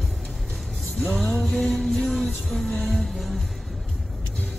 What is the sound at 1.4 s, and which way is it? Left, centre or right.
Music, centre.